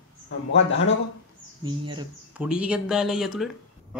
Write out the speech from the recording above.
ආ මොකක්ද අහනකො? මේ අර පොඩි එකක් දාලා ඇයි ඇතුළට?